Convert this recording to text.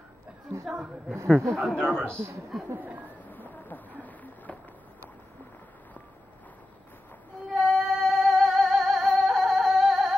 紧张。 I'm nervous.